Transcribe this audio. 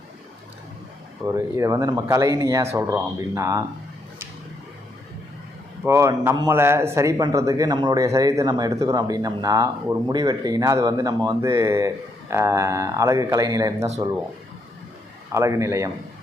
ஒரு இதை வந்து நம்ம கலைன்னு ஏன் சொல்கிறோம் அப்படின்னா, இப்போது நம்மளை சரி பண்ணுறதுக்கு நம்மளுடைய சரீரத்தை நம்ம எடுத்துக்கிறோம் அப்படின்னம்னா, ஒரு முடி வெட்டிங்கன்னா அது வந்து நம்ம வந்து அழகு கலை நிலையம் தான் சொல்லுவோம், அழகு நிலையம்.